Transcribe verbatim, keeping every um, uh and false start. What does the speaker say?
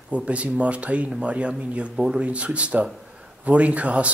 Որպեսզի Մարթային, Մարիամին եւ բոլորին ցույց տա, որ ինքը։